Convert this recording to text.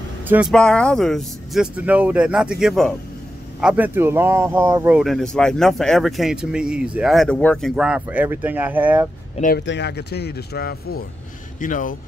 To inspire others, just to know that not to give up. I've been through a long, hard road in this life. Nothing ever came to me easy. I had to work and grind for everything I have and everything I continue to strive for. You know,